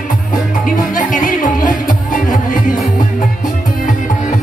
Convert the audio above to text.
Dibungkus kene dibungkus.